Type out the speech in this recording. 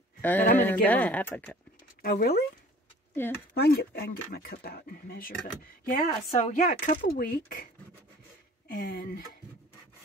But I'm going to give them half a cup. Oh, really? Yeah. Well, I can get my cup out and measure. But yeah, so yeah, a cup a week. And